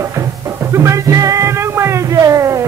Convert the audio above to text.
Su mbër jee nag maye jee.